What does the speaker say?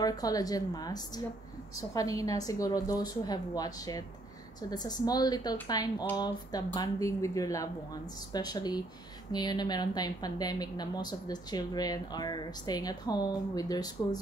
Our collagen mask. Yep. So kanina siguro those who have watched it. So that's a small little time of the bonding with your loved ones, especially ngayon na meron tayong pandemic na most of the children are staying at home with their schools.